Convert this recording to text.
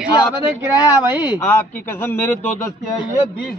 किराया भाई। आपकी कसम मेरे 2.10 की आई है, 20।